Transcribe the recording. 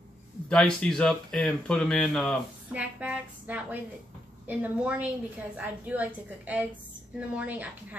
Dice these up and put them in snack bags. That way that in the morning, because I do like to cook eggs in the morning, I can have